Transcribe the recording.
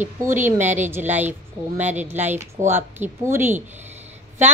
पूरी marriage life को, married life को, आपकी पूरी।